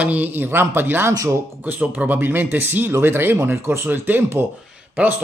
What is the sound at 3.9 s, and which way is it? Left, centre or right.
Speech, right.